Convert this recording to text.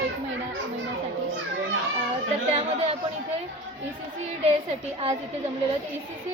एक महिन्यासाठी. तर त्यामध्ये आपण इथे ECC डेसाठी आज इथे जमलेलो आहोत. ECC.